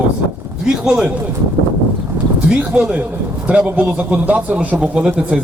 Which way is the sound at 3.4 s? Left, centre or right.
Centre.